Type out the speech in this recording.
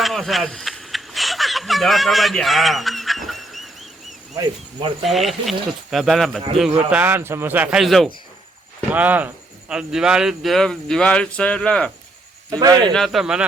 છે આજ. એની દવા કરવા દે. હા ભાઈ, મરચાવાળા છે ને. બાબાના બધું ગોટા ને સમોસા ખાઈ જવું. હા, આ દિવાળી, દેવ દિવાળી છે એટલે દિવાળીના તો મને.